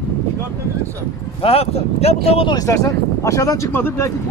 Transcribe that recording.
Çıkartabilirsem. Ha, gel bu tarafa doğru istersen. Aşağıdan çıkmadı belki.